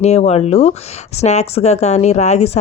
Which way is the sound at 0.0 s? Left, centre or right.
Left.